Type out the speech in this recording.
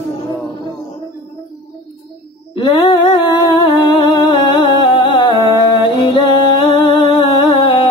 لا إله.